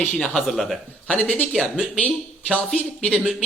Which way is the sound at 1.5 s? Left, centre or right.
Centre.